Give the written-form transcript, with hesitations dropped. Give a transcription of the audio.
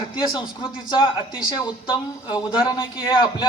भारतीय संस्कृतीचा अतिशय उत्तम उदाहरण आहे की हे आपल्या.